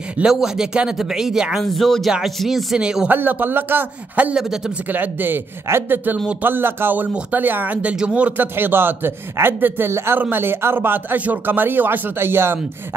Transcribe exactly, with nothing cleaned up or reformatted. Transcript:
لو وحدة كانت بعيدة عن زوجها عشرين سنة وهلا طلقها، هلا بدها تمسك العدة. عدة المطلقة والمختلعة عند الجمهور ثلاث حيضات، عدة الأرملة أربعة أشهر قمرية وعشرة أيام.